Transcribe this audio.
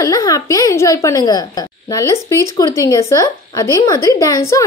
நல்லா ஹாப்பியா என்ஜாய் பண்ணுங்க. நல்ல ஸ்பீச் கொடுத்தீங்க சார். அதே மாதிரி டான்ஸும்.